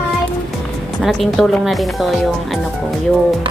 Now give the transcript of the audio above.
Malaking tulong na din to yung ano ko, yung